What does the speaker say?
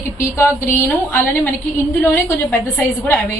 Peacock green, అలానే మనకి ఇందులోనే కొంచెం పెద్ద సైజు కూడా.